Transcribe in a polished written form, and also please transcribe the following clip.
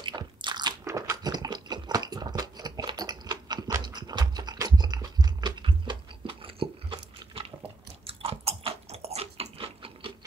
(no speech)